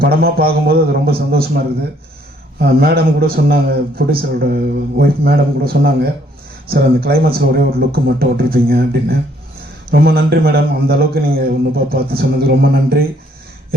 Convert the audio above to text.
படமாக பார்க்கும்போது அது ரொம்ப சந்தோஷமாக இருக்குது. மேடம் கூட சொன்னாங்க, ப்ரொடியூசரோட ஒய்ஃப் மேடம் கூட சொன்னாங்க, சார் அந்த கிளைமேக்ஸில் ஒரே ஒரு லுக்கு மட்டும் விட்டுருப்பீங்க அப்படின்னு. ரொம்ப நன்றி மேடம், அந்த அளவுக்கு நீங்கள் ஒன்றுப்பா பார்த்து சொன்னது ரொம்ப நன்றி.